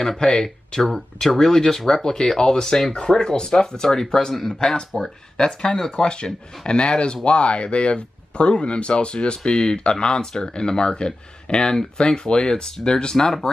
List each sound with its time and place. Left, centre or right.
0.2 s speech: centre